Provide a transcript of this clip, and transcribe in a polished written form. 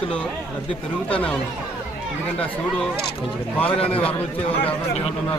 రద్దీ పెరుగుతూనే ఉంది. ఎందుకంటే ఆ శివుడు కోరగానే వరం ఇచ్చే దేవుడు ఉన్నారు.